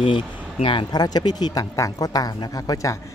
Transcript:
งานพระราชพิธีต่างๆ ก็ตามนะคะ ก็จะ